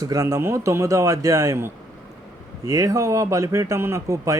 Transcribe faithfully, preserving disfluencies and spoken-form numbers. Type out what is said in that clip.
గ్రంథము తొమ్మిదవ అధ్యాయము. యెహోవా బలిపీఠమునకు పై.